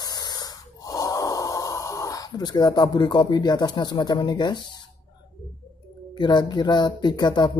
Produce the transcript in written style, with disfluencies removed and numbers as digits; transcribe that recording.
Terus kita taburi kopi di atasnya semacam ini guys. Kira-kira 3 tabur.